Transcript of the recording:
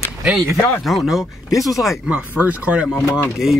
Hey, if y'all don't know, this was like my first car that my mom gave